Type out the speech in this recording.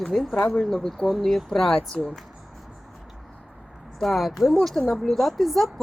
Він правильно виконує працю. Так, ви можете наблюдати за